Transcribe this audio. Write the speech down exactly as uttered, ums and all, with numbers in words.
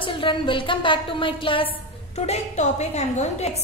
Children, welcome back to my class. Today topic I am going to